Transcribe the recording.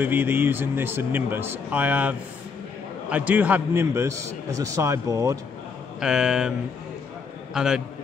With either using this and Nimbus. I do have Nimbus as a sideboard, and I